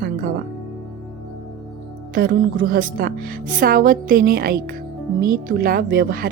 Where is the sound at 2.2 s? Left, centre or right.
Right.